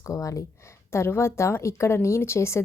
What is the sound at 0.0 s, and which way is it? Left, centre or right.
Speech, left.